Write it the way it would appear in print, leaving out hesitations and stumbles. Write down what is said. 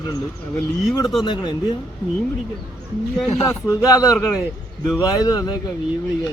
അപ്പൊ ലീവ് എടുത്ത് വന്നേക്കണേ. എന്ത് മീൻ പിടിക്കാൻ? എന്താ സുഖാന്ന് ഓർക്കണേ, ദുബായിൽ വന്നേക്കാം മീൻ പിടിക്കാൻ.